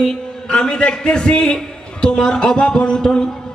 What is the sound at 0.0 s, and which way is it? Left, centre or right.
A man's voice, left.